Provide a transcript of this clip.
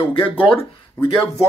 We get God, we get voice.